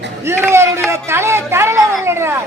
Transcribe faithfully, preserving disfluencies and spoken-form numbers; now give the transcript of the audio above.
இருவருடைய தலையை தரல.